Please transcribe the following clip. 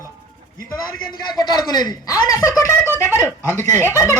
ఇంతదానికి ఎందుకు కొట్టాడుకునేది? అవును, అసలు కొట్లాడుకోవద్దు ఎవరు. అందుకే. ఎవరు.